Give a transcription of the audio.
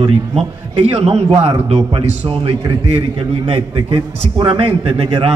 Algoritmo e io non guardo quali sono i criteri che lui mette, che sicuramente negheranno.